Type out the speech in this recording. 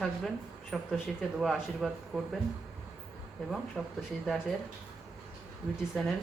থাকবেন, সপ্তর্ষিকে দোয়া আশীর্বাদ করবেন এবং সপ্তর্ষি দাসের দুইটি চ্যানেল।